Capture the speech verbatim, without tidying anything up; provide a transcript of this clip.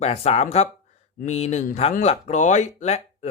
แปดสาม ครับ มี หนึ่ง ทั้งหลักร้อยและ